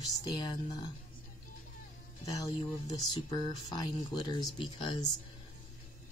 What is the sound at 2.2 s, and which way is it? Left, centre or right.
Speech, centre.